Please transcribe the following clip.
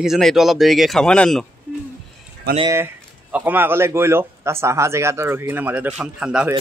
দেখিছেনে, এইটো অলপ দেৰিকৈ খাম, হয় নাই? মানে অকণমান আগলৈ গৈ লওঁ, তাৰ চাহা জেগা এটা ৰখি কিনে মাজতে খাম, ঠাণ্ডা হৈ।